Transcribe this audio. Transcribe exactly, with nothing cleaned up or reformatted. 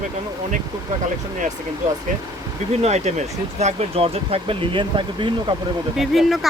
কারণ অনেক টুকরা কালেকশন নিয়ে আসছে কিন্তু আজকে বিভিন্ন আইটেমের। সুতি থাকবে, জর্জেট থাকবে, লিলিয়ান থাকবে, বিভিন্ন কাপড়ের মধ্যে থাকবে। বিভিন্ন।